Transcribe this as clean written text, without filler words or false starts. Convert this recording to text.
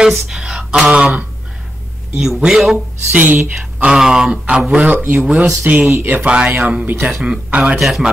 You will see, you will see if I be testing, I will test my